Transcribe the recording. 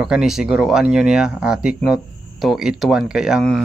Kani siguruan nyo niya, take note 281 kay ang.